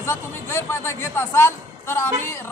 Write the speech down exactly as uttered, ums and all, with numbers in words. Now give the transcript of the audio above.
तुम्ही गैरफायदा घेत असाल तर आम्ही.